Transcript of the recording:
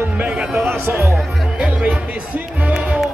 Un mega todazo. El 25.